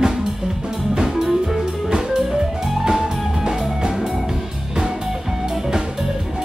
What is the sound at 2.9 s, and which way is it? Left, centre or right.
Music, right.